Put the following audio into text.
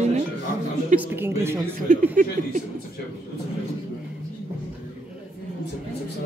Speak English also. შედი ისე, უცებ.